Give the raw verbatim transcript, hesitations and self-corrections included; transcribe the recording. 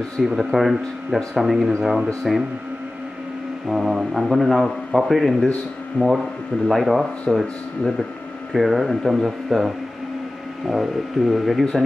See the current that's coming in is around the same. Um, I'm gonna now operate in this mode with the light off, so it's a little bit clearer in terms of the, uh, to reduce any.